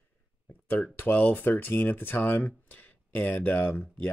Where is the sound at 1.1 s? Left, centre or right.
Left.